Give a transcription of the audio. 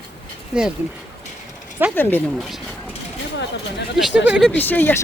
Verdim. Zaten benim var. İşte böyle bir şey.